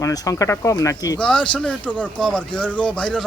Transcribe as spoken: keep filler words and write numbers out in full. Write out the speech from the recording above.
মানে সংখ্যাটা কম নাকি? আসলে একটু কম আর কি, ভাইরাস।